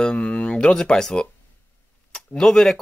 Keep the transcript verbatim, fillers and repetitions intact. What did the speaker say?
Drodzy Państwo, nowy rekord.